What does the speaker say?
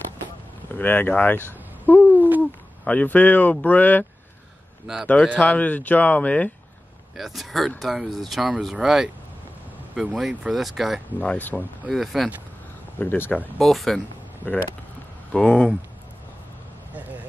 Look at that, guys. Woo! How you feel, bruh? Third Not bad. Time is a charm, eh? Yeah, third time is the charm is right. Been waiting for this guy. Nice one. Look at the fin. Look at this guy. Bowfin. Look at that. Boom.